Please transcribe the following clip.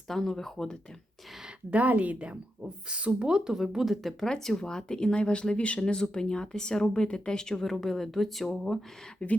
Стану виходити. Далі йдемо. В суботу ви будете працювати, і найважливіше не зупинятися, робити те, що ви робили до цього.